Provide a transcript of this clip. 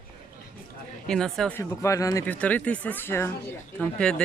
І на селфі буквально не 1500, а там 5.